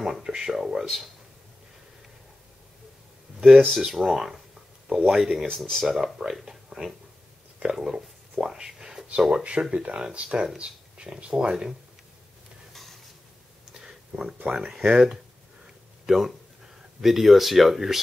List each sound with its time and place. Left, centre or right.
0.0 s speech: centre
3.4 s speech: centre
5.6 s speech: centre
6.2 s speech: centre
7.6 s whispering: centre
9.4 s speech: right
11.3 s speech: centre
12.7 s stir: centre
13.7 s a sound: centre
14.4 s speech: right
15.6 s a sound: centre
17.0 s speech: centre